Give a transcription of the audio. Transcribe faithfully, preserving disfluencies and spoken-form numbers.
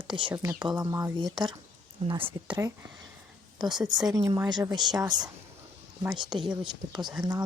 Щоб не поламав вітер. У нас вітри досить сильні майже весь час. Бачите, гілочки позгинали.